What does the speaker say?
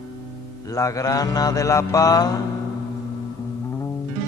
La grana de la paz.